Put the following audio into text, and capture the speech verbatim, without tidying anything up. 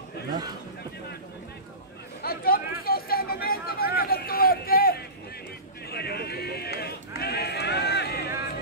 Hát kapussal szemben miért nem engeded tovább, te?